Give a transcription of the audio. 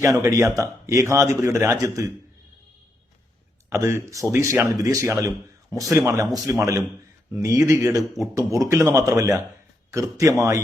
കഴിയാത്ത ഏകാധിപതിയുടെ രാജ്യത്ത് അത് സ്വദേശിയാണെങ്കിലും വിദേശിയാണെങ്കിലും മുസ്ലിമാണെങ്കിലും അമുസ്ലിമാണെങ്കിലും നീതികേട് ഒട്ടും പൊറുക്കില്ലെന്ന് മാത്രമല്ല, കൃത്യമായി.